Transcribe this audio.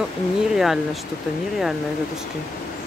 Нереально что-то, нереально, ребятушки.